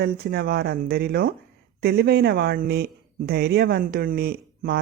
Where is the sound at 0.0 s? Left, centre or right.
Right.